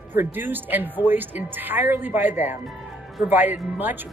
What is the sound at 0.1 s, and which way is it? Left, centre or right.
Speech, right.